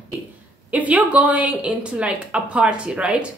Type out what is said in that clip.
If you're going into like a party, right?